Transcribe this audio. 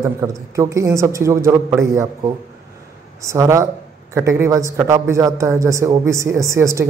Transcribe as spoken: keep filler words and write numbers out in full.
कर दें, क्योंकि इन सब चीज़ों की ज़रूरत पड़ेगी आपको। सारा category wise cut off भी जाता है, जैसे O B C, S C, S T.